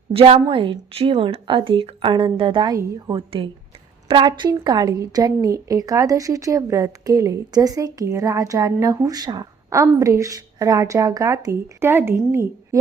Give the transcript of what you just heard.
ज्यामुळे जीवन अधिक आनंददायी होते. प्राचीन काळी ज्यांनी एकादशीचे व्रत केले, जसे की राजा नहुषा, अम्बरीश, राजा गाती इत्यादींनी.